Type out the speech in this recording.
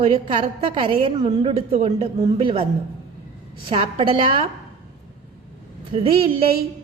ഒരു കറുത്ത കരയൻ മുണ്ടുടുത്തുകൊണ്ട് മുമ്പിൽ വന്നു. ശാപ്പടലാം ധൃതിയില്ലേ?